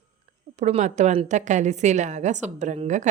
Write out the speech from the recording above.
ఇప్పుడు మొత్తం అంతా కలిసేలాగా శుభ్రంగా.